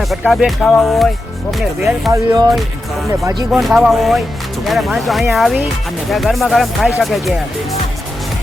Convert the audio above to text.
કટકા બ્રેડ ખાવા હોય, કોકને ભેળ ખાવી હોય, કોકને ભાજી કોણ ખાવા હોય, ત્યારે માણસો અહીંયા આવી ત્યાં ગરમા ગરમ ખાઈ શકે છે.